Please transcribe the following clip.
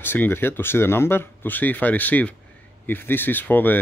Cylinder head to see the number, to see if I receive, if this is for the